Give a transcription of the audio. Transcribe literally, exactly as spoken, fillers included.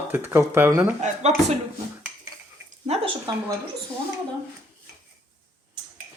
Ти така впевнена? Е, Абсолютно. Надо, щоб там була дуже солона вода.